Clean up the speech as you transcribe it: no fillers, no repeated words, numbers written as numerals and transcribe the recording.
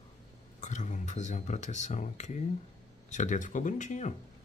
Agora vamos fazer uma proteção aqui. Seu dedo ficou bonitinho.